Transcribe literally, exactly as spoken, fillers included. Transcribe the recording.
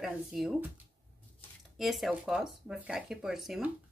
Brasil. Esse é o cos, vai ficar aqui por cima.